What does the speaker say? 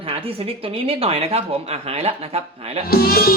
หาที่สวิตช์ตัวนี้นิดหน่อยนะครับผมอ่ะหายแล้วนะครับหายแล้ว